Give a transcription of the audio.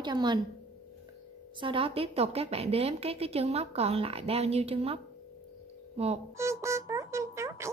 Cho mình. Sau đó tiếp tục các bạn đếm các cái chân móc còn lại bao nhiêu chân móc. 1, 2, 3, 4, 5, 6, 7.